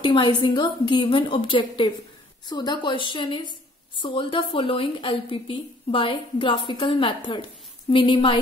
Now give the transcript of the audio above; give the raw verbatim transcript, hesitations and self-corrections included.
Optimizing a given objective. So the question is, solve the following L P P by graphical method. Minimize.